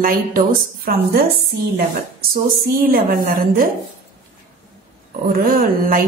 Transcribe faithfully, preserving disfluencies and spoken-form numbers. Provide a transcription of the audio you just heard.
Lighthouse from the sea level. So sea லெவல்ல இருந்து ஒரு லைட்.